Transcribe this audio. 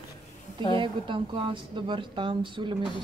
Tai jeigu tam klaus dabar tam siūlymai bus.